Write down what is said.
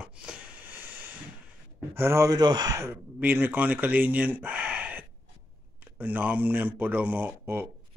Här har vi då bilmekanikerlinjen, namnen på dem och.